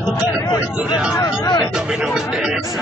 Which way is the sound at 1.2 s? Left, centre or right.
Left.